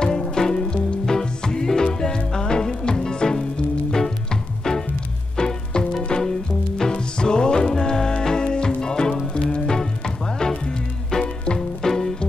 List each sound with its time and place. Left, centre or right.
0.0 s music: centre